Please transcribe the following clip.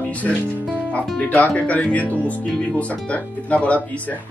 Piece है, आप लिटा के करेंगे तो मुश्किल भी हो सकता है, इतना बड़ा पीस है।